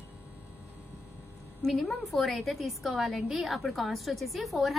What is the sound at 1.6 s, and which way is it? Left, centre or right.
A woman's voice, centre.